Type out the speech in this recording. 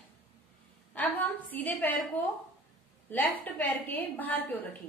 अब हम सीधे पैर को लेफ्ट पैर के बाहर की ओर रखेंगे।